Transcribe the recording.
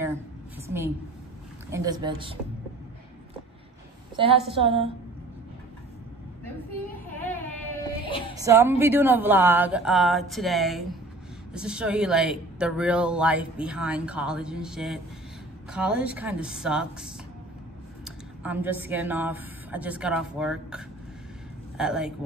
Here, it's me and this bitch. Say hi, Sashana. Let me see. Hey. So I'm gonna be doing a vlog today, just to show you like the real life behind college and shit. College kind of sucks. I'm just getting off. I just got off work at like